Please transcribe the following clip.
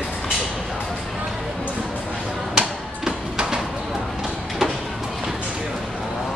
(no speech)